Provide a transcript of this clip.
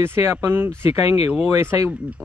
जैसे अपन सिखाएंगे वो वैसा ही।